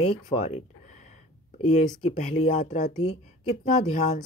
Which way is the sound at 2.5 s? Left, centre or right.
Left.